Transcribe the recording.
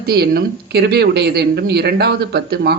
என்னும் கிருபை உடையது என்றும், இரண்டாவது 10.